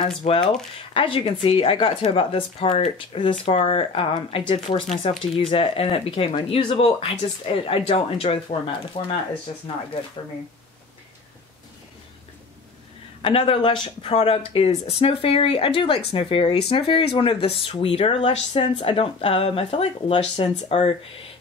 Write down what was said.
As well. As you can see, I got to about this far. I did force myself to use it and it became unusable. I don't enjoy the format. The format is just not good for me. Another Lush product is Snow Fairy. I do like Snow Fairy. Snow Fairy is one of the sweeter Lush scents. I feel like Lush scents are